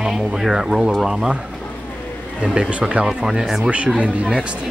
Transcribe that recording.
I'm over here at Rollerama in Bakersfield, California, and we're shooting the next